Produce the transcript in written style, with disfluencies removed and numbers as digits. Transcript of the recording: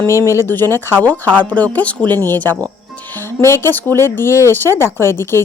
মেয়ে মিলে দুজনে খাবো, খাওয়ার পরে ওকে স্কুলে নিয়ে যাব। মেয়েকে স্কুলে দিয়ে এসে দেখো এদিকে।